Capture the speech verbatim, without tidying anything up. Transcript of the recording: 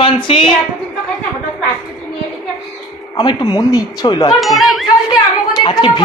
আনছি। আমার একটু মন দিয়ে ইচ্ছা হইলো আজকে। আজকে।